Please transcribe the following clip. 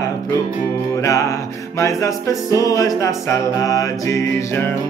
Procurar, mas as pessoas da sala de jantar.